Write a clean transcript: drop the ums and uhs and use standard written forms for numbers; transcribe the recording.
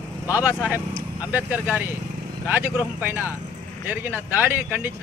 బాబాసాహెబ్ అంబేద్కర్ గారి రాజగృహం పైన జరిగిన దాడిని ఖండించ.